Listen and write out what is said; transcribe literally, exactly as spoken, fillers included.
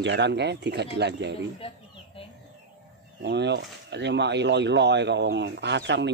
Jaran kae tidak dilanjari. Wong yo cuma ilo-ilo kok wong kacang.